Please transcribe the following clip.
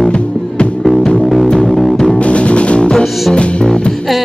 Push.